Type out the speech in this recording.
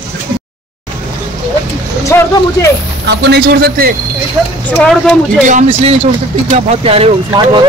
छोड़ दो मुझे। आपको नहीं छोड़ सकते। छोड़ दो मुझे। क्योंकि हम इसलिए नहीं छोड़ सकते क्योंकि आप बहुत प्यारे हो, स्मार्ट बहुत।